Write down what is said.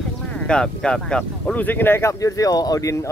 จังมา ครับ ครับ ครับ เอา รู้สึกจังไดครับ อยู่ที่เอาดิน